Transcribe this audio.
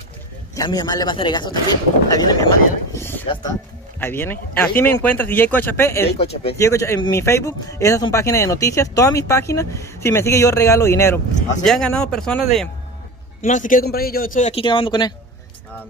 Ya mi mamá le va a hacer el gasto también. Ahí viene mi mamá. Ya está. Ahí viene. Así me encuentras, DJ Coach AP. Jacob HP. En mi Facebook. Esas son páginas de noticias. Todas mis páginas. Si me sigue, yo regalo dinero. ¿Ah, sí? Ya han ganado personas de... No, si quieres comprar, yo estoy aquí grabando con él. Ah.